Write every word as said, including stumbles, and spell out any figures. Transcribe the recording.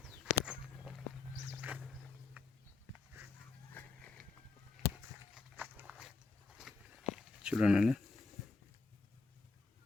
చూడండి.